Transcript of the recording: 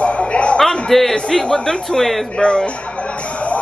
I'm dead. See, what them twins, bro.